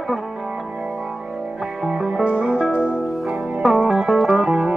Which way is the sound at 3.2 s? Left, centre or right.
Centre.